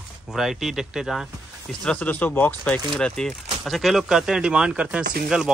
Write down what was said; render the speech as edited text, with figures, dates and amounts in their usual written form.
Variety देखते जाएं। इस तरह से दोस्तों बॉक्स पैकिंग रहती है। अच्छा, कई लोग कहते हैं, डिमांड करते हैं सिंगल।